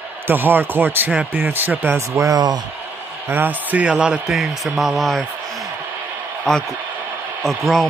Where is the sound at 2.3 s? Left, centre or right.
Right.